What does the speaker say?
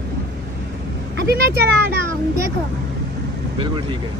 अभी मैं चला रहा हूँ, देखो। बिल्कुल ठीक है।